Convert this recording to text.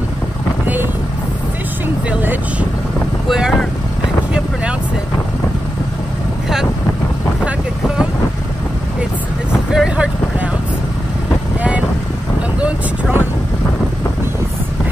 A fishing village where I can't pronounce it. Kakakom. It's very hard to pronounce. And I'm going to draw these.